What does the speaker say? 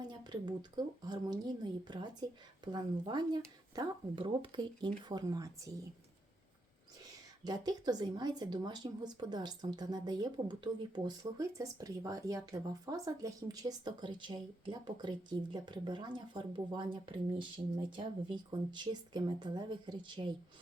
Прибутку, гармонійної праці, планування та обробки інформації. Для тих, хто займається домашнім господарством та надає побутові послуги, це сприятлива фаза для хімчисток речей, для покриттів, для прибирання, фарбування приміщень, миття вікон, чистки металевих речей.